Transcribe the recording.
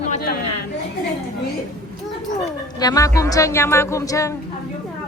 อย่ามาคุมเชิงอย่ามาคุมเชิง